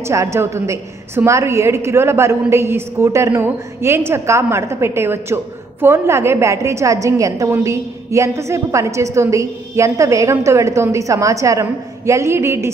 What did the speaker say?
Charge అవుతుంది. సుమారు 7 కిలోల బరువుండే ఈ స్కూటర్ను ఏం చక్కా మడత పెట్టేయవచ్చు. ఫోన్ లాగే బ్యాటరీ ఛార్జింగ్ ఎంత ఉంది, ఎంతసేపు పనిచేస్తుంది, ఎంత వేగంతో వెళుతోంది సమాచారం ఎల్ఈడి.